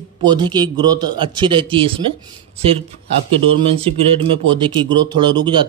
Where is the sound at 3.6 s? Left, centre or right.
Right.